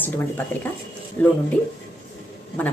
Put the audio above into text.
రాసినటువంటి పత్రికలో నుండి.